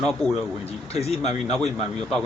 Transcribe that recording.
တော်ပို့တော့ဝင်ကြည့်ထိပ်စီးမှန်ပြီးနောက်ပိတ်မှန်ပြီးတော့ပေါက်။